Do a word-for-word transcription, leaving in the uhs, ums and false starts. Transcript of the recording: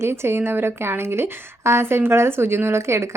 ചെയ്യുന്നവരൊക്കെ ആണെങ്കിൽ same colour സൂചി നൂലൊക്കെ എടുക്കാം.